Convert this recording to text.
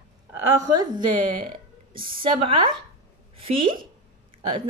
اخذ 7 في.